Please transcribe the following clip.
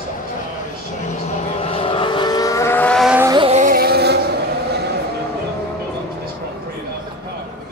Car is showing us. Build up to this Grand Prix at Albert Park.